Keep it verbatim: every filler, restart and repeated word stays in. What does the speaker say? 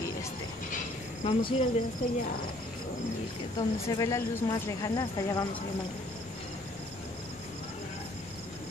Este, vamos a ir al de hasta allá, donde, donde se ve la luz más lejana, hasta allá vamos a ir mañana.